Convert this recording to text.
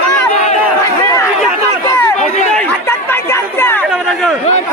हातात पाहिजे.